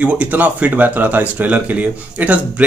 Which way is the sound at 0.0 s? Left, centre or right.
Right.